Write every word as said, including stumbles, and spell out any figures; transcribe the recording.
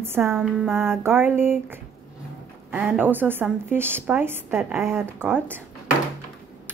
Some uh, garlic, and also some fish spice that I had got.